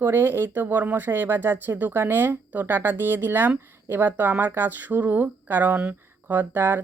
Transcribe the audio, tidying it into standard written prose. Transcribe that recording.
করে এই তো বরমশাই এবার যাচ্ছে দোকানে, তো টাটা দিয়ে দিলাম। এবার তো আমার কাজ শুরু, কারণ খদ্দার।